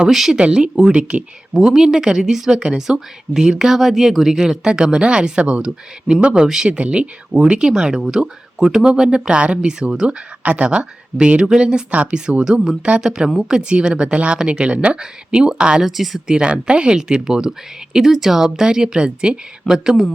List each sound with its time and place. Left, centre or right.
0.1 s speech: centre
0.3 s speech: centre
1.5 s a woman's voice: centre
15.9 s speech: centre
16.2 s a woman's voice: centre